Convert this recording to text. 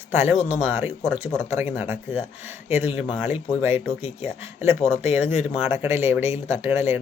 സ്ഥലം ഒന്ന് മാറി കുറച്ച് പുറത്തിറങ്ങി നടക്കുക, ഏതെങ്കിലും ഒരു മാളിൽ പോയി വൈകിട്ട് നോക്കിക്കുക, അല്ലെ പുറത്ത് ഏതെങ്കിലും ഒരു മാടക്കടയിൽ എവിടെയെങ്കിലും തട്ടുകടയിൽ.